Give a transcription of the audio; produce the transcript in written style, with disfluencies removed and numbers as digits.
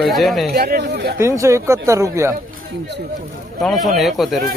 છે નહીં. 371 રૂપિયા, 371 રૂપિયા.